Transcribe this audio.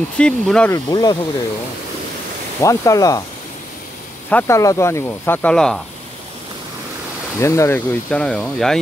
팁 문화를 몰라서 그래요. 1달러, 4달러도 아니고 4달러. 옛날에 그 있잖아요. 야인.